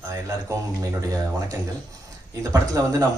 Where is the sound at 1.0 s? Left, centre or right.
Right.